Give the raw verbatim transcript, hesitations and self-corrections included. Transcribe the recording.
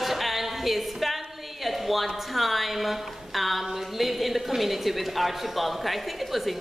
And his family at one time um, lived in the community with Archie Bunker. I think it was in